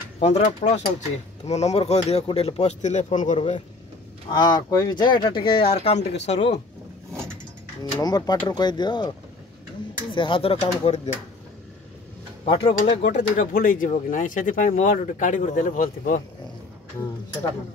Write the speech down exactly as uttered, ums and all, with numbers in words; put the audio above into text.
ପନ୍ଦର ପ୍ଲସ୍ ଅଛି। ତୁମ ନମ୍ବର କହିଦିଅ, କୋଉଠି ହେଲେ ପୋଷ୍ଟ ଥିଲେ ଫୋନ୍ କରିବେ। ହଁ, କହିବି ଯେ ଏଇଟା ଟିକେ ଆର କାମ ଟିକେ ସରୁ। ନମ୍ବର ପାଟିରୁ କହିଦିଅ, ସେ ହାତର କାମ କରିଦିଅ। ପାଟିରୁ ବୋଲେ ଗୋଟେ ଦୁଇଟା ଭୁଲ ହେଇଯିବ କି ନାହିଁ, ସେଥିପାଇଁ ମୋ ଆଡ଼ୁ ଟିକେ କାଢ଼ି କରି ଦେଲେ ଭଲ ଥିବ। ହଁ, ସେଟା।